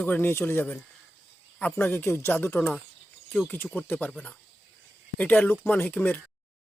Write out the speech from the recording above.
করে নিয়ে চলে যাবেন। আপনাকে কেউ জাদুটোনা, কেউ কিছু করতে পারবে না। এটা লুকমান হেকিমের।